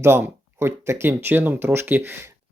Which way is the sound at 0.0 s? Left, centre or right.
Right.